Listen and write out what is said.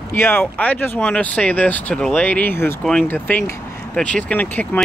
Yo, I just want to say this to the lady who's going to think that she's going to kick my